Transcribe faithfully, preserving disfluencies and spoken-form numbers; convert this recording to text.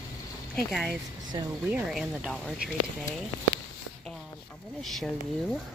Hey guys, so we are in the Dollar Tree today, and I'm gonna show you.